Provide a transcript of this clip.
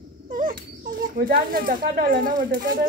ওই জান না, টাকা ডালে না, ওটা।